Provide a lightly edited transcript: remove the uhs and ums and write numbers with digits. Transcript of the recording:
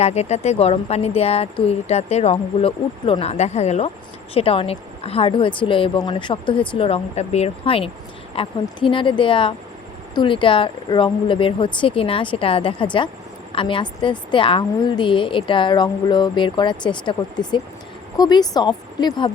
আগেরটাতে গরম পানি দেওয়া তুলিটাতে রঙগুলো উঠলো না, দেখা গেল সেটা অনেক হার্ড হয়েছিল এবং অনেক শক্ত হয়েছিল, রঙটা বের হয়নি। এখন থিনারে দেয়া তুলিটা রঙগুলো বের হচ্ছে কি না সেটা দেখা যাক। আমি আস্তে আস্তে আঙুল দিয়ে এটা রঙগুলো বের করার চেষ্টা করতেছি, খুবই সফটলিভাবে।